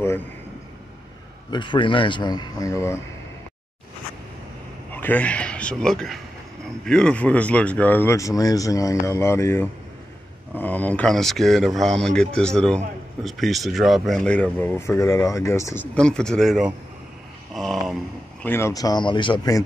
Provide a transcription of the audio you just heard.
But looks pretty nice, man. I ain't gonna lie. Okay, so look how beautiful this looks, guys. It looks amazing. I ain't gonna lie to you. I'm kind of scared of how I'm gonna get this piece to drop in later, but we'll figure that out. I guess it's done for today, though. Clean up time. At least I painted.